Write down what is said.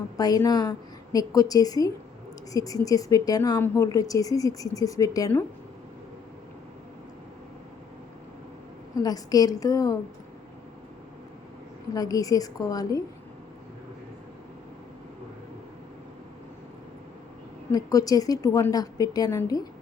పైన నెక్ వచ్చేసి 6 ఇంచెస్ పెట్టాను. ఆర్మ్ హోల్ వచ్చేసి 6 ఇంచెస్ పెట్టాను. ఇలా స్కేల్తో ఇలా గీసేసుకోవాలి. నెక్ వచ్చేసి 2.5 పెట్టానండి.